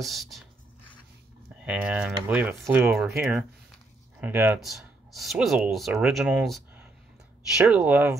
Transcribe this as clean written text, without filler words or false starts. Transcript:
And I believe it flew over here. We got Swizzels Originals. Share the love.